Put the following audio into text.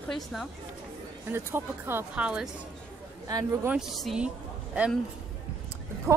Place now in the Topkapı Palace, and we're going to see the